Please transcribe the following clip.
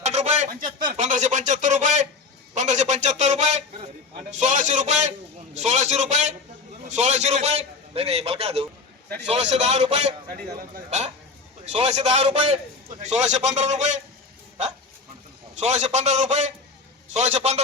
8 रुपये, 1575 रुपये, 1575 रुपये, 1600 रुपये, 1600 रुपये, 1600 रुपये. नाही नाही, मला काय जाऊ. 1610 रुपये, हा, 1610 रुपये, 1615 रुपये, हा, 1615 रुपये, 1615.